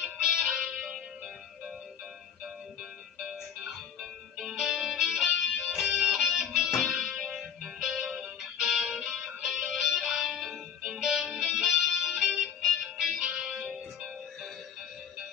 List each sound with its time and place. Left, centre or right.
0.0 s music: centre
3.2 s music: centre
5.8 s music: centre